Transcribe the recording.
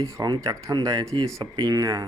ของจากท่านใดที่สปริง